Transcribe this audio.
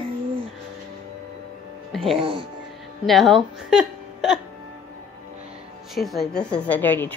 Here. No. She's like, this is a dirty